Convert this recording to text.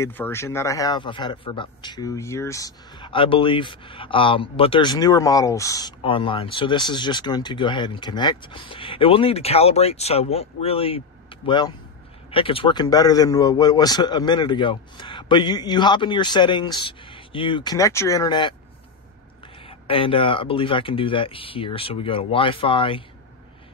Version that I have. I've had it for about 2 years, I believe. But there's newer models online. So this is just going to go ahead and connect. It will need to calibrate, so I won't really, well, heck, it's working better than what it was a minute ago. But you hop into your settings, you connect your internet, and I believe I can do that here. So we go to Wi-Fi.